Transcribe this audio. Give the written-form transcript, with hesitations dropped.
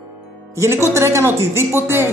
Γενικότερα έκανα οτιδήποτε.